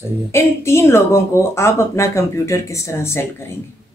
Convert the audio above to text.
इन तीन लोगों को आप अपना कंप्यूटर किस तरह सेल करेंगे?